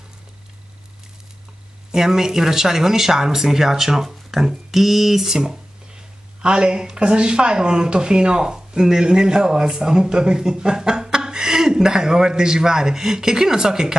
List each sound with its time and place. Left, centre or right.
1.9 s speech: centre